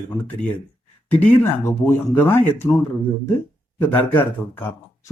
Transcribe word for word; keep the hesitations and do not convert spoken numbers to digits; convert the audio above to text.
பண்ண தெரியாது. திடீர்னு அங்கே போய் அங்கே தான் ஏற்றணுன்றது வந்து இந்த தர்கா இருக்கிறது காரணம்.